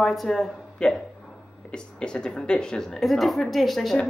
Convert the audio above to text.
To... Yeah, it's a different dish, isn't it? It's a different dish. They shouldn't.